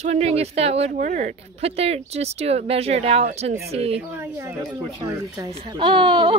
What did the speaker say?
Wondering if that would work. Put there, just do it, measure it out and see. Oh, yeah, I don't want to you guys have. Oh.